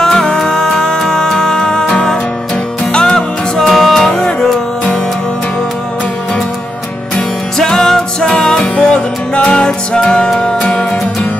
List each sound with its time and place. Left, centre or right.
0.0 s music: centre
3.2 s music: centre
7.5 s music: centre